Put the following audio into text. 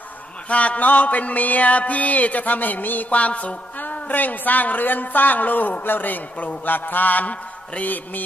หากน้องเป็นเมียพี่จะทำให้มีความสุข เร่งสร้างเรือนสร้างลูกแล้วเร่งปลูกหลักฐาน รีบมี